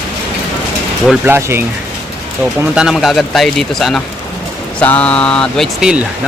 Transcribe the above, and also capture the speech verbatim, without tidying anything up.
Wall flashing. So pumunta naman kaagad tayo dito sa ano, sa Dwight Steel, no?